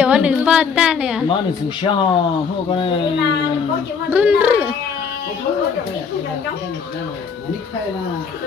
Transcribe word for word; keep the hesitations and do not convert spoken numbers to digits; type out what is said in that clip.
Mà đừng ba ta này à? Mà đừng sự sao không có này.